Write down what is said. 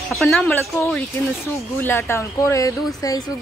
അപ്പം നമ്മളെ കോഴിക്ക് ഇന്ന് സുഖമില്ലാട്ടാ, കുറേ ദിവസമായി.